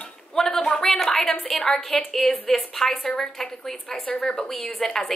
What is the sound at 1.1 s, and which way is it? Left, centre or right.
A woman's voice, centre.